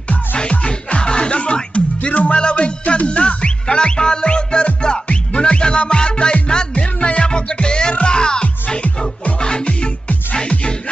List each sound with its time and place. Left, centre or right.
0.4 s music: left